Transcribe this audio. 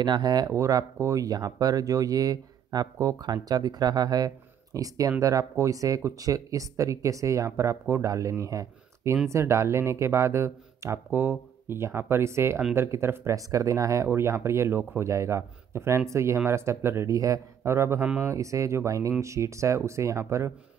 लेना है और आपको यहाँ पर जो ये आपको खांचा दिख रहा है इसके अंदर आपको इसे कुछ इस तरीके से यहाँ पर आपको डाल लेनी है। पिन्स डाल लेने के बाद आपको यहाँ पर इसे अंदर की तरफ प्रेस कर देना है और यहाँ पर ये लॉक हो जाएगा। तो फ्रेंड्स, ये हमारा स्टेपलर रेडी है और अब हम इसे जो बाइंडिंग शीट्स है उसे यहाँ पर